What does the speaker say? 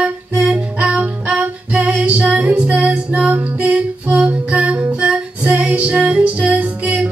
Running out of patience, there's no need for conversations. Just keep.